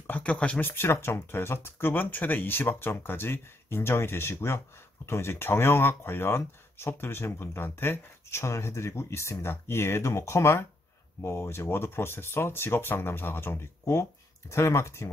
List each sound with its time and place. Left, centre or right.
0.0 s speech: left
0.7 s speech: left